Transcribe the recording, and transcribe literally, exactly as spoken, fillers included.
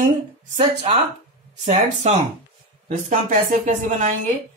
Such a sad song. तो इसका हम पैसिव कैसे बनाएंगे?